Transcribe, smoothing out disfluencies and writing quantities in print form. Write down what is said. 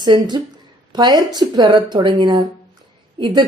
சென்று பயிற்சி பெறத் தொடங்கினார்.